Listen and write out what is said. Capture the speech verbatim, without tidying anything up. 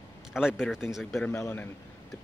I like bitter things like bitter melon and the